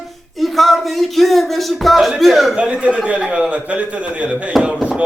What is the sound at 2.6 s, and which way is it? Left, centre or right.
Speech, right.